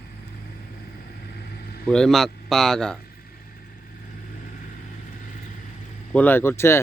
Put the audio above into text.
ผู้ใดมักปลากะ กดไลค์กดแชร์